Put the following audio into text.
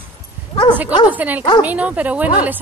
Se conocen el camino, pero bueno, les